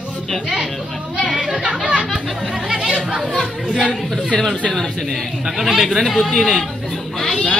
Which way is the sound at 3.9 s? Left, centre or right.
Centre.